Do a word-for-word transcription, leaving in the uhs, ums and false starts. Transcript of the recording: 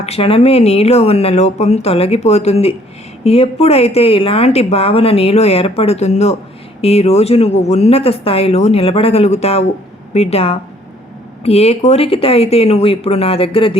క్షణమే నీలో ఉన్న లోపం తొలగిపోతుంది. ఎప్పుడైతే ఇలాంటి భావన నీలో ఏర్పడుతుందో ఈరోజు నువ్వు ఉన్నత స్థాయిలో నిలబడగలుగుతావు. బిడ్డ, ఏ కోరికతో అయితే నువ్వు ఇప్పుడు నా దగ్గర.